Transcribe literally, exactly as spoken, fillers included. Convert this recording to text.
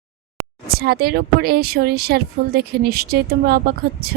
ছাদের উপর এই সরিষার ফুল দেখে নিশ্চয়ই তোমরা অবাক হচ্ছ।